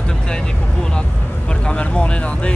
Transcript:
Të kthejni kuponat për kamermanin andej.